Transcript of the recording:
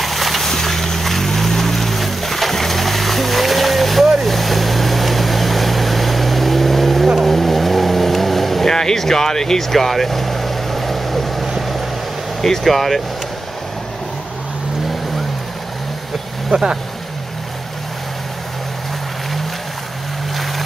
Yeah, buddy. Yeah, he's got it. He's got it. He's got it.